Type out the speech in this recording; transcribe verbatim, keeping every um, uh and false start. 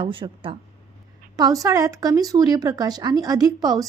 लावू शकता. पावसाळ्यात कमी सूर्यप्रकाश आणि अधिक पाऊस.